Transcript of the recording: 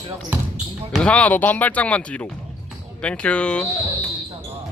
은상아, 너도 한 발짝만 뒤로. Thank you.